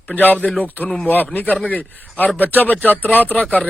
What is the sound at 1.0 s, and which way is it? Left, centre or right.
A man's voice, left.